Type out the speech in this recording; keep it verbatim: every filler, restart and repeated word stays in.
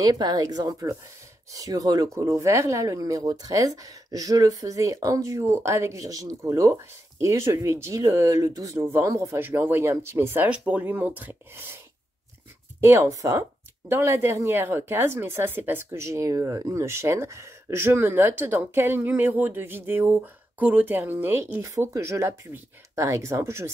Par exemple, sur le colo vert, là, le numéro treize, je le faisais en duo avec Virginie Colo et je lui ai dit le, le douze novembre, enfin, je lui ai envoyé un petit message pour lui montrer. Et enfin, dans la dernière case, mais ça c'est parce que j'ai une chaîne, je me note dans quel numéro de vidéo colo terminée il faut que je la publie. Par exemple, je